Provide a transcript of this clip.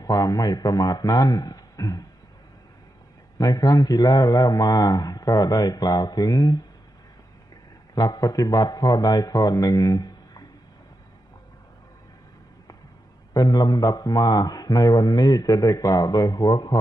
ความไม่ประมาทนั้น ในครั้งที่แล้วแล้วมาก็ได้กล่าวถึง หลักปฏิบัติข้อใดข้อหนึ่ง เป็นลำดับมาในวันนี้จะได้กล่าวโดยหัวข้อ